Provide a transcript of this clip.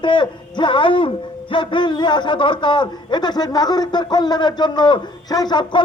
যে আইন, যে বিল নিয়ে আসা দরকার এদেশের নাগরিকদের কল্যাণের জন্য, সেই সব।